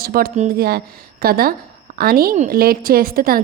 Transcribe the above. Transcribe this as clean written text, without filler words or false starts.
కష్టపడుతుంది కదా అని లేట్ చేస్తే తన.